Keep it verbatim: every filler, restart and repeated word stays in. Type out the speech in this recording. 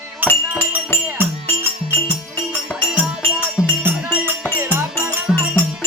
உன்னை எண்ணி, அடிராசாத்தி உன்னை எண்ணி, ராப்பகலா.